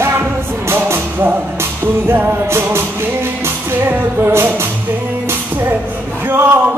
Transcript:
I'm losing my mind, but I don't think it's ever, think it's ever. You're